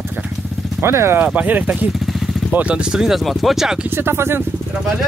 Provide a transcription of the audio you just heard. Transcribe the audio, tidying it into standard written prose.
Cara. Olha a barreira que tá aqui. Ó, estão destruindo as motos. Ô, Thiago, o que que você tá fazendo? Trabalhando.